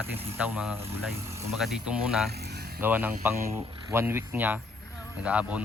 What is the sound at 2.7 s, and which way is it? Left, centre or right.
Speech, centre.